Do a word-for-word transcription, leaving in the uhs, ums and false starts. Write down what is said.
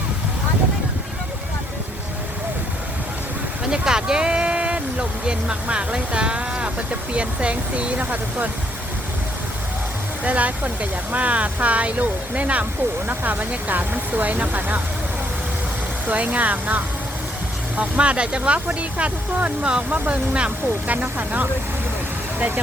บรรยากาศเย็นลมเย็นมาก ๆ เลยจ้ามันจะเปลี่ยนแสงสีนะคะทุกคน หลายๆคนก็อยากมาถ่ายรูปในน้ำพุนะคะ บรรยากาศมันสวยเนาะค่ะเนาะ สวยงามเนาะ ออกมาได้จังหวะพอดีค่ะทุกคนมาออกมาเบิงน้ำพุกันเนาะค่ะเนาะ ได้จัง